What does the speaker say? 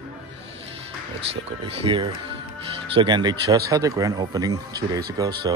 Let's look over here. So again, they just had the grand opening 2 days ago, so.